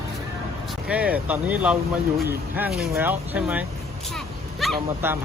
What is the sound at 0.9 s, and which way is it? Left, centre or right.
Speech, centre.